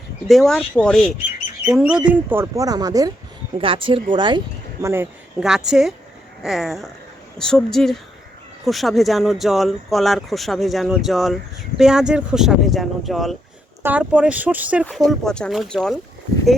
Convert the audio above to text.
দেওয়ার পরে 15 দিন পর পর আমাদের গাছের গোড়ায়, মানে গাছে সবজির খোসা ভেজানো জল, কলার খোসা ভেজানো জল, পেঁয়াজের খোসা ভেজানো জল, তারপরে সর্ষের খোল পচানো জল, এই।